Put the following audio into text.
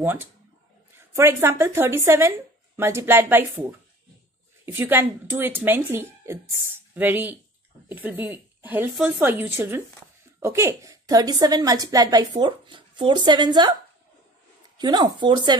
Want. For example, 37 multiplied by 4. If you can do it mentally, it will be helpful for you children. Okay, 37 multiplied by 4. 4 sevens are, 4 sevens.